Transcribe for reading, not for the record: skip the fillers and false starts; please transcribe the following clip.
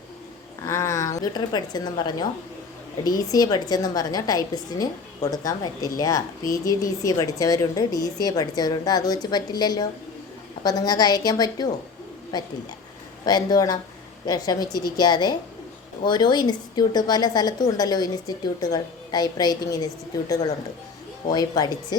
Computer പഠിച്ചെന്നും പറഞ്ഞോ DCA പഠിച്ചെന്നും പറഞ്ഞോ ടൈപ്പിസ്റ്റിന് കൊടുക്കാൻ പറ്റില്ല. PGDCA പഠിച്ചവരുണ്ട്, DCA പഠിച്ചവരുണ്ട്. അത് വെച്ച് പറ്റില്ലല്ലോ. അപ്പം നിങ്ങൾക്ക് അയക്കാൻ പറ്റുമോ? പറ്റില്ല. അപ്പോൾ എന്ത് വേണം? വിഷമിച്ചിരിക്കാതെ ഓരോ ഇൻസ്റ്റിറ്റ്യൂട്ട് പല സ്ഥലത്തും ഉണ്ടല്ലോ ഇൻസ്റ്റിറ്റ്യൂട്ടുകൾ, ടൈപ്പ് റൈറ്റിംഗ് ഇൻസ്റ്റിറ്റ്യൂട്ടുകളുണ്ട്. പോയി പഠിച്ച്.